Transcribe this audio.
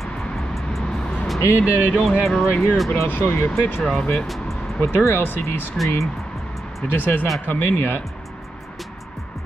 And that I don't have it right here, but I'll show you a picture of it with their LCD screen. It just has not come in yet.